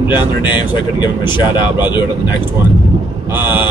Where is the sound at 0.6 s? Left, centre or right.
Centre.